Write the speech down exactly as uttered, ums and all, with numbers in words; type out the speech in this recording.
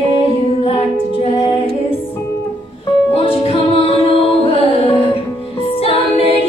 You like to dress. Won't you come on over? Stop making.